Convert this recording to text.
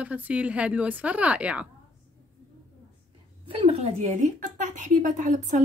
تفاصيل هذه الوصفة الرائعة. في المقله ديالي قطعت حبيبه تاع البصل.